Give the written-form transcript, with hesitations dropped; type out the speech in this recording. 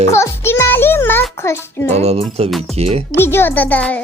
Kostüm alayım mı? Kostümü. Alalım tabii ki. Videoda da.